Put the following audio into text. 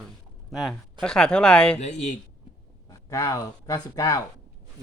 นะถ้าขาดเท่าไหร่ เหลืออีก 9 99